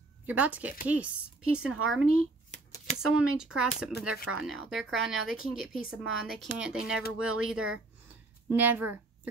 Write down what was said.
You're about to get peace. Peace and harmony. Because someone made you cry something, but they're crying now. They're crying now. They can't get peace of mind. They can't. They never will either. Never.